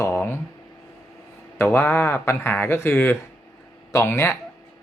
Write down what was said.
2 แต่ว่าปัญหาก็คือ กล่องเนี้ย